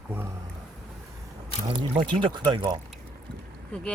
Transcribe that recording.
와, 야, 이마 진짜 크다 이거. 그게.